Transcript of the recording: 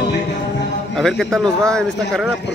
A ver qué tal nos va en esta carrera.